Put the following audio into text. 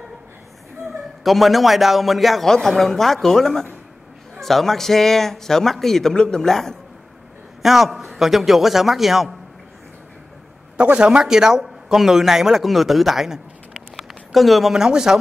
Còn mình ở ngoài đời mình ra khỏi phòng là mình phá cửa lắm á, sợ mất xe, sợ mất cái gì tùm lum tùm lá, thấy không? Còn trong chùa có sợ mất gì không? Đâu có sợ mất gì đâu. Con người này mới là con người tự tại nè. Con người mà mình không có sợ.